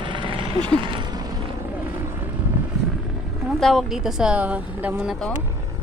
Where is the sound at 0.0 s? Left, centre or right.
Right.